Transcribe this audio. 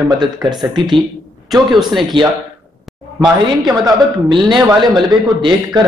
मदद कर सकती थी, जो कि उसने किया। माहिरीन के मुताबिक मिलने वाले मलबे को देखकर।